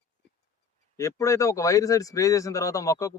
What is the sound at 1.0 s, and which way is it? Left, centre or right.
Speech, centre.